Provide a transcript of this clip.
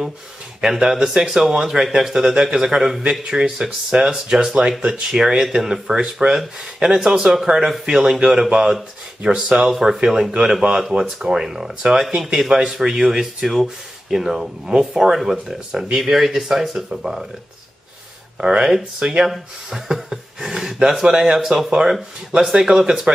And the Six of Wands right next to the deck is a card of victory, success, just like the Chariot in the first spread. And it's also a card of feeling good about yourself or feeling good about what's going on. So I think the advice for you is to move forward with this and be very decisive about it. All right, so yeah, that's what I have so far. Let's take a look at spread.